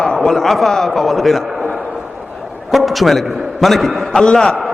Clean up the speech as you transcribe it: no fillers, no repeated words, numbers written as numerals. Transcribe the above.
ওয়াল আফাফা ওয়াল গিনা। কত সময় লাগলো? মানে কি? আল্লাহ।